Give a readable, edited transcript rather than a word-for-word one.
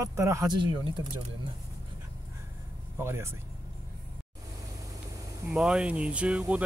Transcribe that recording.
ったら84リットルでちょうどやんな。わかりやすい。前に15台。